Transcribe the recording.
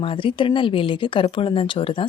மாதிரி திருநெல்வேலிக்கு கருப்புளுந்தஞ்சோறு தான்.